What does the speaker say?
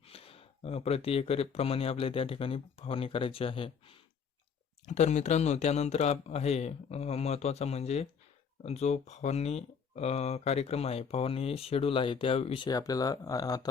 प्रति एकरप्रमाणे आपल्या त्या ठिकाणी फवारणी करायची आहे. तर मित्रांनो, त्यानंतर आहे महत्त्वाचा म्हणजे जो फवारणी कार्यक्रम आहे, फवारणी शेड्यूल आहे, त्याविषयी आपल्याला आता.